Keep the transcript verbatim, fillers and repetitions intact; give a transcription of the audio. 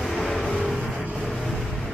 (no speech)